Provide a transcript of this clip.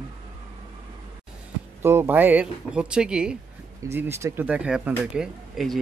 তো ভাইয়ের হচ্ছে কি, এই জিনিসটা একটু দেখাই আপনাদেরকে। এই যে।